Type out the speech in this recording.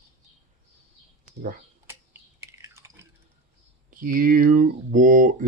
Mira. ¡Qué.